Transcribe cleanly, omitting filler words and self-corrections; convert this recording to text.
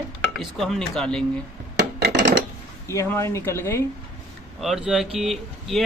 इसको हम निकालेंगे। ये हमारी निकल गई। और जो है कि ये।